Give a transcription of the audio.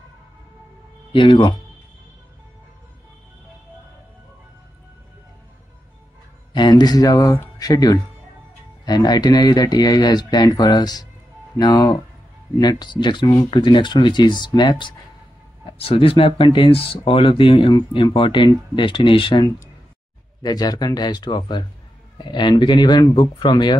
Here we go. And this is our schedule and itinerary that AI has planned for us. Now let's move to the next one, which is maps. So this map contains all of the important destination that Jharkhand has to offer, and we can even book from here.